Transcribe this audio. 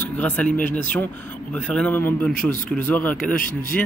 Parce que grâce à l'imagination, on peut faire énormément de bonnes choses. Ce que le Zohar Hakadosh nous dit.